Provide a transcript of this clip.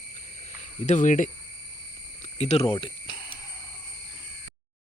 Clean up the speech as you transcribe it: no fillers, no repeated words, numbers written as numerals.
ഇത് വീട്, ഇത് റോഡ്.